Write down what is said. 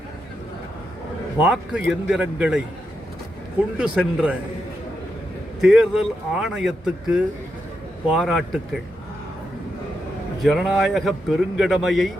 வாக்கு எந்திரங்களை கொண்டு சென்ற தேர்தல் ஆணையத்துக்கு பாராட்டுக்கள். ஜனநாயக பெருங்கடமையை.